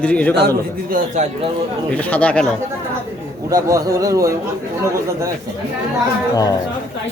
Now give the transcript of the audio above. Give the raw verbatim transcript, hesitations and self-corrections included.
এটা কাজের লোক। এটা সাদা কেন? ওটা বসে ওটা কোনো বলতে। ও।